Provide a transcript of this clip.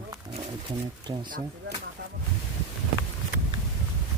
এখানে একটা আছে।